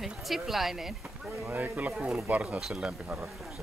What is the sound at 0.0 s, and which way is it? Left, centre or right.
Speech, centre.